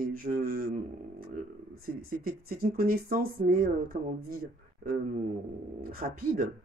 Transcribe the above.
C'est une connaissance, mais comment dire, rapide.